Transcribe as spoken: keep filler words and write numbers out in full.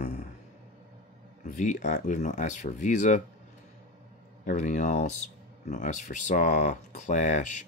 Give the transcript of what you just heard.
V I, we have no S for Visa. Everything else, no S for Saw, Clash.